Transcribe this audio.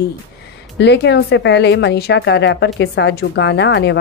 लेकिन उससे पहले मनीषा का रैपर के साथ जो गाना आने